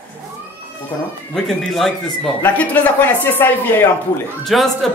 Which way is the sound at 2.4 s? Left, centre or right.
Centre.